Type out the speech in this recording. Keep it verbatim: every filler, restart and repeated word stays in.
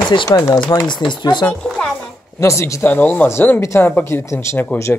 Seçmen lazım. Hangisini istiyorsan. İki tane. Nasıl iki tane olmaz canım? Bir tane paketin içine koyacaksın.